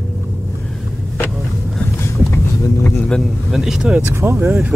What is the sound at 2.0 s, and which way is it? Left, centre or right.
Vehicle, left.